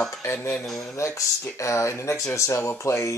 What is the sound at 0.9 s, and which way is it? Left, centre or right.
Speech, left.